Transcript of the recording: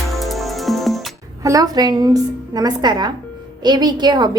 Hello friends, ನಮಸ್ಕಾರ. AVK hobby.